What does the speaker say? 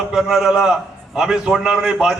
करणाऱ्याला आम्ही सोडणार नाही.